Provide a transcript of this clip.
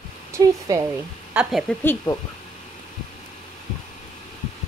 Tooth Fairy, a Peppa Pig book.